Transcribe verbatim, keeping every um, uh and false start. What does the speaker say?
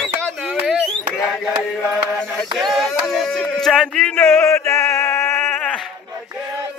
Chandinoda.